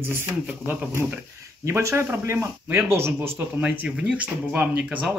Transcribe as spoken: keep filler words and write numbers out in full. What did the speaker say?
Засунуто куда-то внутрь. Небольшая проблема, но я должен был что-то найти в них, чтобы вам не казалось,